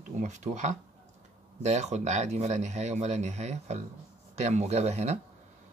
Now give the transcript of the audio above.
ومفتوحة، ده ياخد عادي ما لا نهاية وما لا نهاية، فالقيم موجبة هنا.